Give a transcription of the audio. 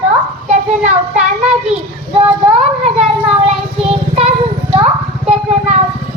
त्याचं नाव तानाजी. जो 2000 मावळ्यांशी एकटा झुंजतो त्याचं नाव.